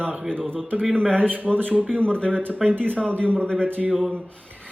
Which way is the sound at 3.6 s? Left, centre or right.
Right.